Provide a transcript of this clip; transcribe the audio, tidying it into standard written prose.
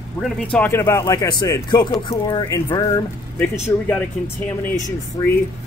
We're going to be talking about, like I said, coco coir and verm, making sure we got it contamination free.